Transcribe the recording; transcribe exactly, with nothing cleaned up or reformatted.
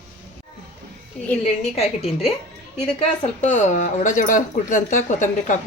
ಈಗ ಇಲ್ಲಿ ಎಣ್ಣೆ ಕಾಯ್ಕಿಟ್ಟೀನಿ ರೀ. ಇದಕ್ಕೆ ಸ್ವಲ್ಪ ಒಡ ಜೋಡ ಕುಟ್ಟದಂಥ ಕೊತ್ತಂಬರಿ ಕಾಳು.